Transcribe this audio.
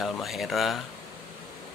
Halmahera.